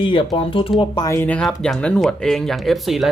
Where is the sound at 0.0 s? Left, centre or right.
Left.